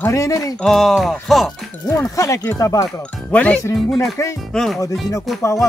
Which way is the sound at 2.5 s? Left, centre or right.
Left.